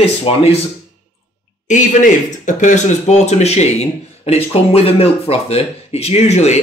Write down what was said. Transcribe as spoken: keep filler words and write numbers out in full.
This one is, even if a person has bought a machine and it's come with a milk frother, it's usually